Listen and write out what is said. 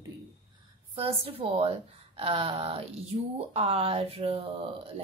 To you. First of all, you are